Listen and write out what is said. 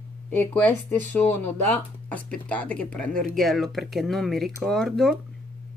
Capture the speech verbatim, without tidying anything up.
E queste sono da, aspettate che prendo il righello perché non mi ricordo.